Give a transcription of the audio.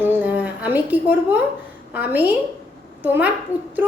আমি কি করব? আমি তোমার পুত্র।